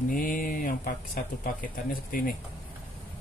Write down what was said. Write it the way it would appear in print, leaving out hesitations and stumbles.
Ini yang satu paketannya seperti ini.